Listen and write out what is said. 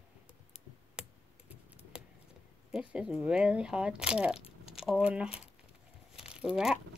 This is really hard to unwrap.